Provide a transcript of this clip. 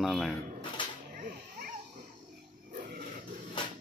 Naidu.